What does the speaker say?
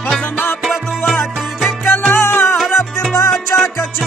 زما په دعا کې دې کله رب دې باچا که چې.